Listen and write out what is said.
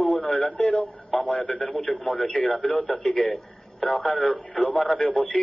Muy buenos delanteros, vamos a depender mucho de cómo le llegue la pelota, así que trabajar lo más rápido posible.